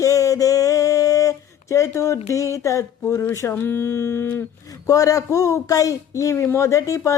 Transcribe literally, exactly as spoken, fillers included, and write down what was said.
చేదే చతుర్థి తత్పురుషం. కొరకు కై ఇవి మొదటి.